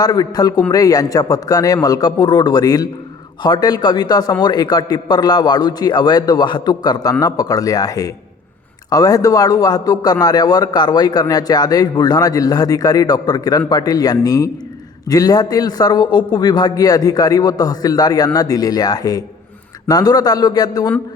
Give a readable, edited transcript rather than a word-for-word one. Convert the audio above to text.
विठ्ठल कुमरे यांच्या पथकाने मलकापूर रोडवरील हॉटेल कवितासमोर एका टिप्परला वाळूची अवैध वाहतूक करताना पकडले आहे. अवैध वाळू वाहतूक करणाऱ्यावर कारवाई करण्याचे आदेश बुलढाणा जिल्हाधिकारी डॉक्टर किरण पाटील यांनी जिल्ह्यातील सर्व उपविभागीय अधिकारी व तहसीलदार यांना दिलेले आहे. नांदुरा तालुक्यातून.